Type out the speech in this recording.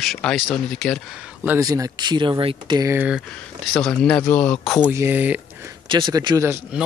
I still need to get Legacy Nikita right there. They still have Nebula, Okoye, Jessica Drew. That's no.